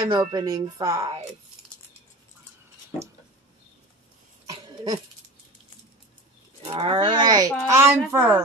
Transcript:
I'm opening 5. All right, I'm first.